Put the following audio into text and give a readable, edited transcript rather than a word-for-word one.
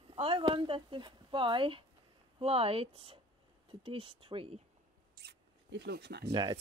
I wanted to buy lights to this tree. It looks nice. Yeah, it's